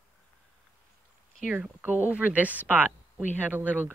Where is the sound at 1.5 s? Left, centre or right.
Centre.